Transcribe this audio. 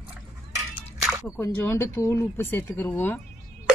இப்போ கொஞ்சோண்டு தூள் உப்பு சேர்த்துக்கிருவோம்.